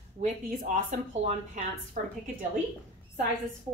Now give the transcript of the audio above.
With these awesome pull-on pants from Piccadilly, sizes 4.